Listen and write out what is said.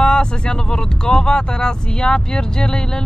Sesja noworodkowa, teraz ja pierdzielę ile